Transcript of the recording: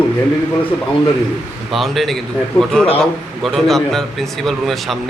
এমবিবি কলেজে বাউন্ডারি নেই। বাউন্ডারি নেই, কিন্তু হ্যাঁ, প্রচুর ঘটনাটা আপনার প্রিন্সিপাল রুমের সামনে।